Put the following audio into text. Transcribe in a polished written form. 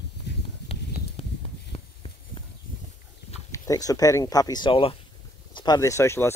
Thanks for patting puppy Solar. It's part of their socialization.